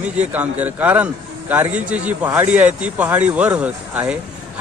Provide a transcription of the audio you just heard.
जे काम केलं, कारण कारगिलची जी पहाडी आहे ती पहाडी वर होत आहे.